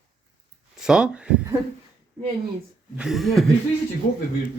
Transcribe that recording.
Co? Nie, nic. Nie, wy słyszycie, głowy.